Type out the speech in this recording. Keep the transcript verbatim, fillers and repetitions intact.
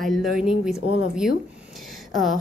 Learning with all of you. Uh,